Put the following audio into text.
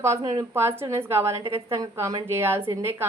Positiveness కావాలంటే ఖచ్చితంగా comment చేయాల్సిందే.